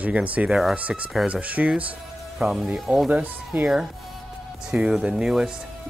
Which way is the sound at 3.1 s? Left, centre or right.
Right.